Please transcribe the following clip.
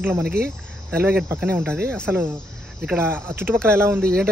మనకి railway gate పక్కనే ఉంటుంది. అసలు ఇక్కడ చుట్టుపక్కల ఎలా ఉంది ఏంటి.